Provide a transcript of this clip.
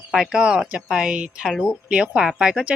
ไปก็จะไปทะลุเลี้ยวขวาไปก็จะ